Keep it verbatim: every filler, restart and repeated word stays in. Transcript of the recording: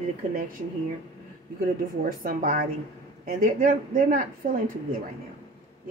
A connection here. You could have divorced somebody, and they're, they're, they're not feeling too good right now.